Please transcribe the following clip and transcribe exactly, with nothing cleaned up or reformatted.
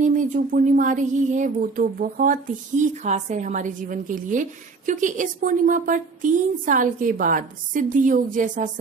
में जो पूर्णिमा आ रही है वो तो बहुत ही खास है हमारे जीवन के लिए, क्योंकि इस पूर्णिमा पर तीन साल के बाद सिद्धि योग जैसा।